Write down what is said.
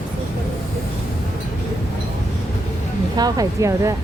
มีข้าวไข่เจียวด้วย